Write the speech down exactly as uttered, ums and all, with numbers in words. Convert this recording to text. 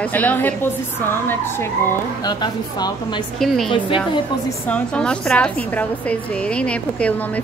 Ela é uma reposição, né, que chegou. Ela estava em falta, mas que linda. Foi feita a reposição, então Vou mostrar assim pra vocês verem, né, porque o nome